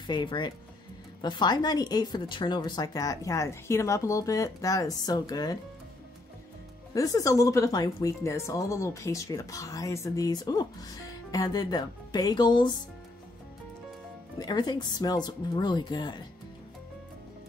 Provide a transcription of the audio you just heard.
Favorite. But $5.98 for the turnovers like that. Yeah, heat them up a little bit. That is so good. This is a little bit of my weakness. All the little pastry, the pies and these. Ooh. And then the bagels. Everything smells really good.